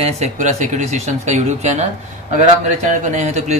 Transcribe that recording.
हैं Secura security systems का YouTube channel. अगर आप मेरे चैनल पर नए हैं तो प्लीज़।